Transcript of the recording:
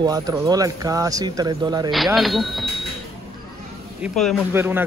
$4 casi, $3 y algo. Y podemos ver una